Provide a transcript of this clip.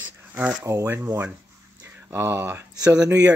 Are 0-1. So the New York